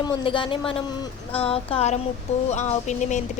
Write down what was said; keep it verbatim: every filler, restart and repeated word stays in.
ముందుగానే మనం కారం, ఉప్పు, ఆవపిండి, మెంతి.